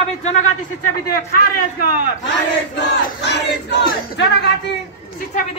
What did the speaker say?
जनजाति शिक्षा विधेयक खारेज गर, खारेज गर, खारेज गर। जनजाति शिक्षा।